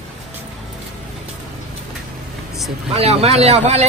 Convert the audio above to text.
มาแล้ว มาแล้ว มาแล